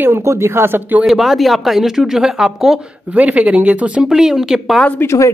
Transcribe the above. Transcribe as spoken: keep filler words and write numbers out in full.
उनको दिखा सकते हो। के बाद ही आपका इंस्टीट्यूट जो है आपको वेरीफाई करेंगे। तो सिंपली उनके पास भी जो है।